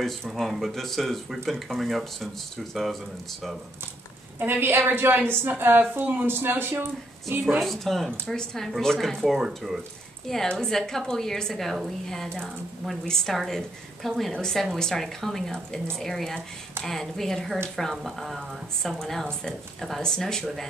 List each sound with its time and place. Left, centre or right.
0.3 s speech: centre
4.4 s a woman's voice: right
7.6 s a woman's voice: centre